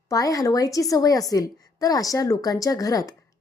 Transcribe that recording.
पाय हलवायची सवय असेल तर अशा लोकांच्या घरात.